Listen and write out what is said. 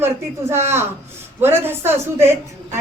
वरती तुझा वरदहस्त असू देत.